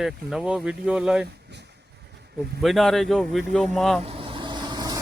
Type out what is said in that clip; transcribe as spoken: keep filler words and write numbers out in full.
એક નવો વિડીયો લઈને. તો બન્યા રહેજો વિડીયોમાં.